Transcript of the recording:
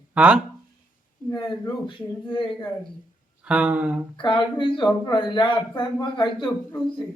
हा. नाही, झोपशील नाही गाडी. हा. काल मी झोप लागली, आता मग झोपलो होती.